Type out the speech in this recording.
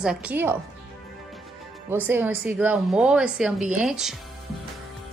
Aqui, ó. Você esse glamour, esse ambiente.